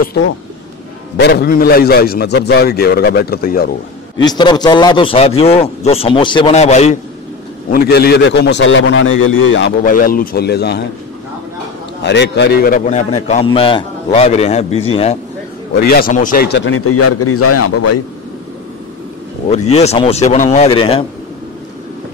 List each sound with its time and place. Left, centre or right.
0.0 s a man's voice: left
4.2 s a man's voice: centre
7.7 s a man's voice: left
9.8 s a man's voice: left
12.0 s a man's voice: left
15.7 s a man's voice: left
19.7 s a man's voice: left